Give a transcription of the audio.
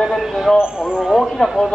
ベルでの大きな行動。